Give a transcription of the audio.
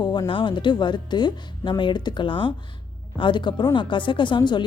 ஒவ்வொன்றா வந்துட்டு வறுத்து நம்ம எடுத்துக்கலாம். அதுக்கப்புறம் நான் கசகசான்னு சொல்லி.